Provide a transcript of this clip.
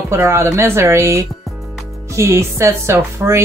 Put her out of misery, he sets her free.